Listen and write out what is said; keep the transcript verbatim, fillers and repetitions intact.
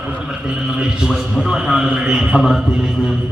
കുടുംബത്തിൽ നിന്ന് മരിച്ചുപോയ മുഴുവൻ ആളുകളുടെയും ഖബറത്തിലേക്ക്.